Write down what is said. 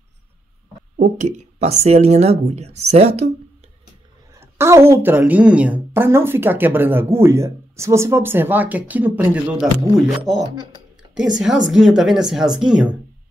Ok, passei a linha na agulha, certo? A outra linha, para não ficar quebrando a agulha, se você vai observar que aqui no prendedor da agulha, ó, tem esse rasguinho, tá vendo esse rasguinho?